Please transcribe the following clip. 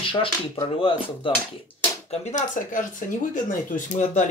Шашки прорываются в дамки. Комбинация кажется невыгодной, то есть мы отдали.